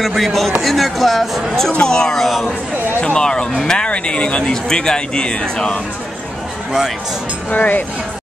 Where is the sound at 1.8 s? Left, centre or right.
Centre.